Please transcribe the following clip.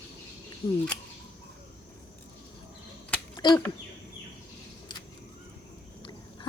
อึบ